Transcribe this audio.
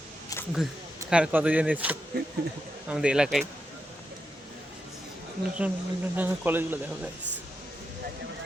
আর কতজন এসছে আমাদের এলাকায়। কলেজগুলো দেখো গাইস।